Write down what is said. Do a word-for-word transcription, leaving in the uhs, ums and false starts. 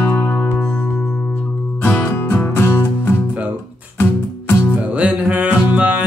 Fell, fell in her mind.